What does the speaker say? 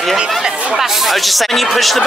I was just saying, when you push the